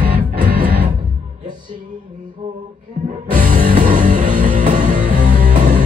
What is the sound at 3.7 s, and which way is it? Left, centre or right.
Music, right.